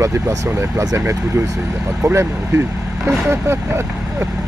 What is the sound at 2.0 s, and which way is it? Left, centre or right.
Speech, right.